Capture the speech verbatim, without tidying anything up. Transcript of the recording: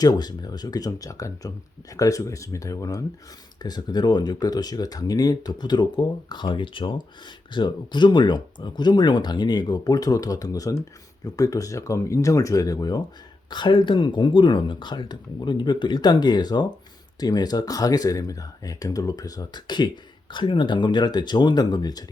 유지하고 있습니다. 그래서 이게 좀 약간 좀 헷갈릴 수가 있습니다. 이거는. 그래서 그대로 육백 도씨가 당연히 더 부드럽고 강하겠죠. 그래서 구조물용, 어, 구조물용은 당연히 그 볼트 너트 같은 것은 육백 도씨 약간 인정을 줘야 되고요. 칼 등 공구류는 없는 칼 등 공구류는 이백 도 일 단계에서 뜨임에서 강하게 써야 됩니다. 예, 경도를 높여서 특히 칼류는 담금질할 때 저온 담금질 처리.